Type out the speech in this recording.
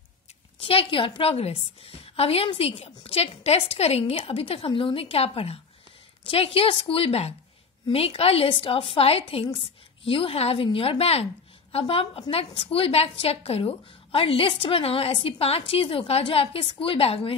Check your progress. अभी हम check test करेंगे अभी तक हम लोगों ने क्या पढ़ा। Check your school bag. Make a list of 5 things you have in your bag. अब आप अपना school bag check करो और लिस्ट बनाओ ऐसी 5 चीज़ों का जो आपके स्कूल बैग में।